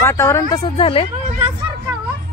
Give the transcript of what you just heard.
वातावरण तसंच झालंय.